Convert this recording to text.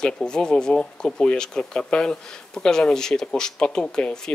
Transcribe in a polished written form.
Sklepu www.kupujesz.pl. Pokażemy dzisiaj taką szpatułkę.